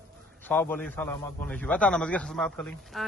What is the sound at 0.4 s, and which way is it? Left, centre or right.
A man's voice, centre.